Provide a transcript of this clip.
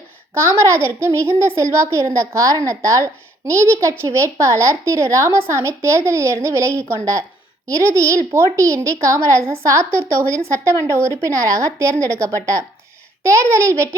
காமராஜருக்கு மிகுந்த செல்வாக்கு இருந்த காரணத்தால் நீதி கட்சி வேட்பாளர் திரு ராமசாமி தேர்தலிலிருந்து விலகி கொண்டார். இறுதியில் போட்டியின்றி காமராஜர் சாத்தூர் தொகுதியின் சட்டமன்ற உறுப்பினராக தேர்ந்தெடுக்கப்பட்டார். தேர்தலில் வெற்றி